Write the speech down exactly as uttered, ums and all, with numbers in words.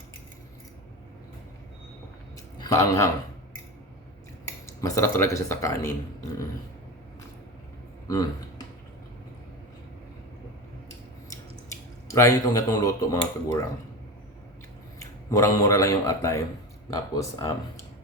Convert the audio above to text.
Maanghang. Masarap talaga siya sa kanin. Mm-mm. Mm. Try nyo itong gatong luto, mga kagurang. Murang-mura lang yung atay. Tapos, um,